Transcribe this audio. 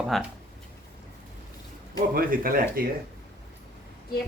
ห้า ว่าผมถือตะแหลกจริงเลย เก็บ